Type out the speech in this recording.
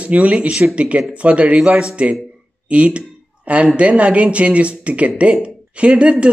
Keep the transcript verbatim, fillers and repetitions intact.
Newly issued ticket for the revised date, eat, and then again change his ticket date. He did this.